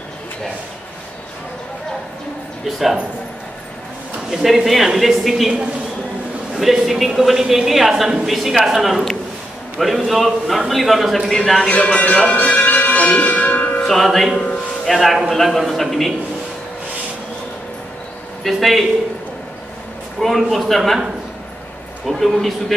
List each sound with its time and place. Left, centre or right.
4.3 s a woman's voice: centre
6.5 s a woman's voice: centre
11.6 s music: left
13.8 s a woman's voice: centre
18.4 s a woman's voice: centre
20.2 s a man's voice: centre
22.0 s a woman's voice: centre